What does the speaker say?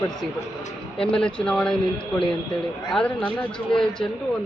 ಪಡಿಸಿದ್ರು MLA ಚುನಾವಣೆಗೆ ನಿಂತ್ಕೊಳ್ಳಿ ಅಂತೇಳಿ. ಆದರೆ ನನ್ನ ಜಿಲ್ಲೆಯ ಜನರು ಒಂದು.